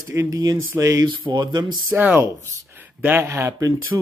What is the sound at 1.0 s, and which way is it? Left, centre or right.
Speech, right.